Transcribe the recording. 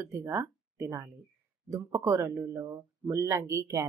సమృద్ధిగా తినాలి. దుంపకూరలలో ముల్లంగి, క్యారెట్.